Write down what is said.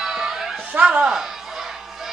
Shut up!